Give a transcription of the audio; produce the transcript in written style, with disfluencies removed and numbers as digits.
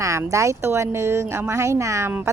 นามได้ตัวหนึ่งเอามาให้นำป้า